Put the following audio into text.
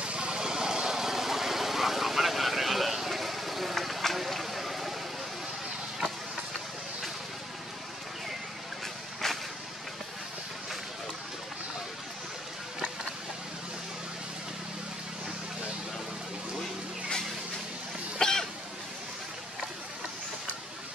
La cámara te la regala.